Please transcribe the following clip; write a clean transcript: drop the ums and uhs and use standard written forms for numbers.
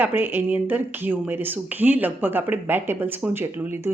આપણે એની અંદર ઘી ઉમેરીશું. ઘી લગભગ આપણે 2 ટેબલ સ્પૂન જેટલું લીધું.